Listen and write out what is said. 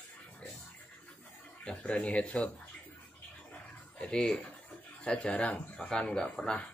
Ya. Udah berani headshot. Jadi saya jarang, bahkan nggak pernah.